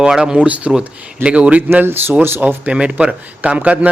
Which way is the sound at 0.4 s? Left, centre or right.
Right.